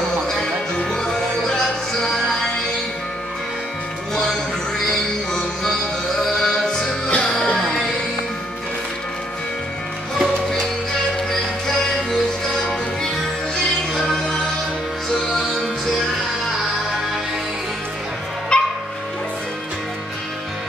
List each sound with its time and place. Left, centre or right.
0.7 s music: centre
4.1 s music: centre
11.6 s music: centre
18.5 s music: centre